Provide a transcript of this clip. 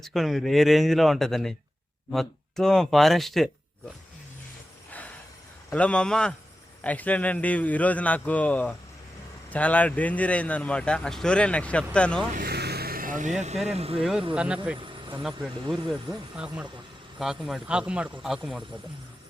తెచ్చుకోండి మీరు ఏ రేంజ్లో ఉంటుందని, మొత్తం ఫారెస్ట్. హలో మామ, యాక్సిడెంట్ అండి. ఈరోజు నాకు చాలా డేంజర్ అయిందనమాట. ఆ స్టోరీ నాకు చెప్తాను. మీ పేరు ఎవరు? కన్నప్పరెడ్డి. కన్నప్పరెడ్డి. ఊరు పేరు? ఆకుమాడుకోట. కాకుమాడి. ఆకుమాడుకోట. ఆకుమాడుకోట.